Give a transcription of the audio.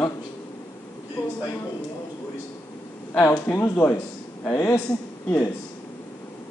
Que está em comum aos dois. É, o que tem nos dois. É esse e esse.